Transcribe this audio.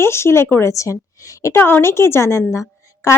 সেলাই করেছেন, এটা অনেকেই জানেন না।